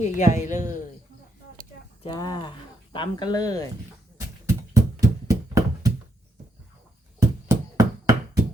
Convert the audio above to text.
ใหญ่ๆเลย จ้าตำกันเลย